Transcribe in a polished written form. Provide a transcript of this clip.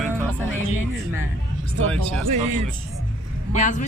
Olmasan evlenir mi? Yazmış.